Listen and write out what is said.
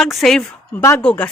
Mag-save bago.